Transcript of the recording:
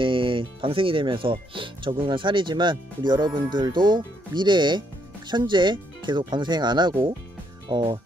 방생이 되면서 적응한 사례지만, 우리 여러분들도 미래에 현재 계속 방생 안 하고